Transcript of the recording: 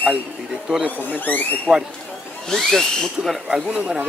Al director de Fomento Agropecuario. Algunos ganaderos.